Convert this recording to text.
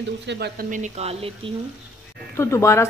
दूसरे बर्तन में निकाल लेती हूँ। तो दोबारा।